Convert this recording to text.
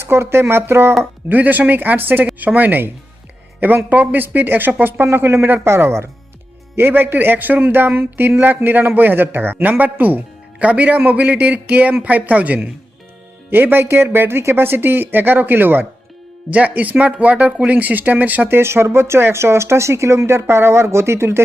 করতে মাত্র 2.8 সেকেন্ড সময় নেয় এবং top speed 155 kilometre per hour. এই বাইকটির এক্স শোরুম দাম 3,99,000 টাকা। নাম্বার 2, কাবিরা মোবিলিটির KM 5000। এই বাইকের battery capacity 11 kilowatt, যা smart water cooling সিস্টেমের সাথে সর্বোচ্চ 188 kilometre per hour গতি তুলতে।